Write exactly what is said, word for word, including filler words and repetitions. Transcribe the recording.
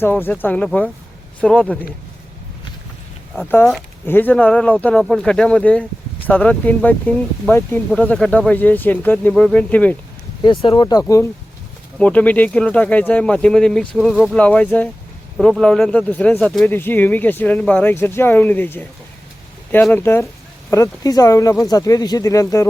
सहा वर्षात चांगलं फळ सुरुवात होते. आता हे जे नारळ लावताना आपण खड्ड्यामध्ये साधारण तीन बाय तीन बाय तीन फुटाचा खड्डा पाहिजे. शेणखत, निंबळपेंड, थिमेट हे सर्व टाकून मोठं मीठ एक किलो टाकायचं आहे. मातीमध्ये मिक्स करून रोप लावायचं आहे. रोप लावल्यानंतर दुसऱ्या आणि सातव्या दिवशी ह्युमिक ॲसिड आणि बारा एकसष्टची आळवणी द्यायची आहे. त्यानंतर परत तीच आळवणी आपण सातव्या दिवशी दिल्यानंतर.